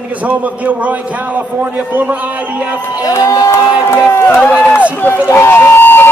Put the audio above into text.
His home of Gilroy, California, former IBF and IBF featherweight and super featherweight champion.